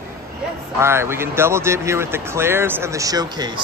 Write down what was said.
Yes. All right, we can double dip here with the Claire's and the Showcase.